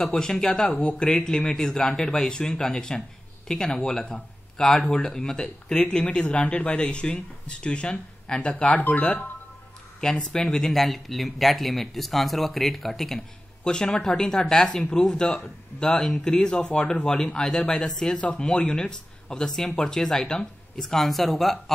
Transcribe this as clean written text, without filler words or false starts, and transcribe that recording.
Question क्या था वो, credit limit is granted by issuing transaction, ठीक है ना, वो वाला था। कार्ड होल्डर मतलब credit limit is granted by the issuing institution and the card holder can spend within that limit. इसका आंसर हुआ क्रेडिट कार्ड, ठीक है ना। Question number 13 था, dash improve the increase of order volume either by the sales of more units of the same purchase item. इसका answer होगा।